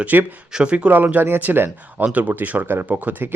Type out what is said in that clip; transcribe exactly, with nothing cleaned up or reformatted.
সচিব শফিকুল আলম জানিয়েছিলেন, অন্তর্বর্তী সরকারের পক্ষ থেকে।